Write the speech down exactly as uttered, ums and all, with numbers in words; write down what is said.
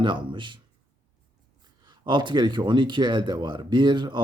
Almış. altı kere iki on iki, elde var bir.